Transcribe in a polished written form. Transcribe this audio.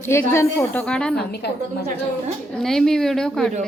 एक जण फोटो काढा ना. नाही, मी व्हिडिओ काढले.